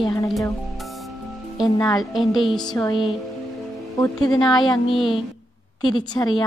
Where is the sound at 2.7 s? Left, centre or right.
Centre.